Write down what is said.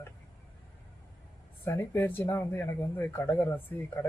சனி பெயர்ச்சினா வந்து எனக்கு வந்து கடகராசி.